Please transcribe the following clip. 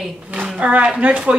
All right, note for